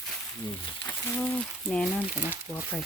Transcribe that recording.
โอ้แน่นอนแต่ว่าผัวข่อย